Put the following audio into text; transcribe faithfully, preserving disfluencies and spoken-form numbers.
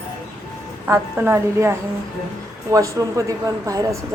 आत पण आलेली आहे. वॉशरूममध्ये पण बाहेर असं.